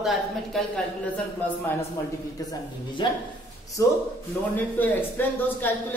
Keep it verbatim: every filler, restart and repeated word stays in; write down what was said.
The arithmetical calculation, plus, minus, multiplication, division. So no need to explain those calculations.